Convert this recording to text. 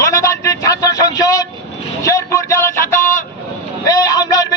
গণতান্ত্রিক ছাত্র সংসদ শেরপুর জেলা শাখা এই হামলার।